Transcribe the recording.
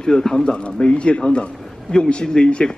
去的堂长啊，每一届堂长用心的一些。